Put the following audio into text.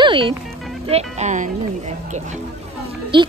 行って、なんだっけ。